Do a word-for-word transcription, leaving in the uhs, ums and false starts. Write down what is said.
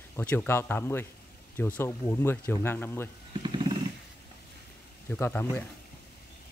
Có chiều cao tám mươi, chiều sâu bốn mươi, chiều ngang năm mươi. Chiều cao tám mươi ạ.